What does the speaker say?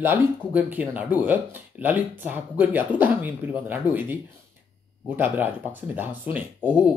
ලලිත් කුගන් කියන නඩුව, ලලිත් සහ කුගන්ගේ අතුරුදහන් වීම පිළිබඳ නඩුවේදී ගෝඨාභය රාජපක්ෂ නිදහස් වුණේ. ඔහු.